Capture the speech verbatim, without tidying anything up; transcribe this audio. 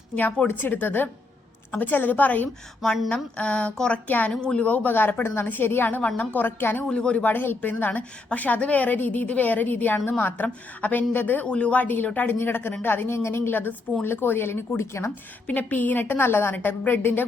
ഞാൻ പൊടിച്ചെടുത്തത്. അപ്പോൾ ചിലർ പറയും വണ്ണം കുറയ്ക്കാനും ഉലുവ ഉപകാരപ്പെടുന്നതാണ്. ശരിയാണ്, വണ്ണം കുറയ്ക്കാനും ഉലുവ ഒരുപാട് ഹെൽപ്പ് ചെയ്യുന്നതാണ്. പക്ഷെ അത് വേറെ രീതി, ഇത് വേറെ രീതിയാണെന്ന് മാത്രം. അപ്പോൾ എന്റെത് ഉലുവ അടിയിലോട്ട് അടിഞ്ഞ് കിടക്കുന്നുണ്ട്. അതിന് എങ്ങനെയെങ്കിലും അത് സ്പൂണിൽ കോരി അല്ലെങ്കിൽ കുടിക്കണം. പിന്നെ പീനട്ട് നല്ലതാണ് കേട്ടോ. ബ്രെഡിന്റെ.